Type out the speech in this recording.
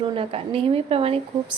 नका. नेहमीप्रमाणे खूप.